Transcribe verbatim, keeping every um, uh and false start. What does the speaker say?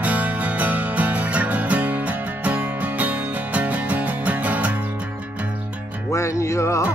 When your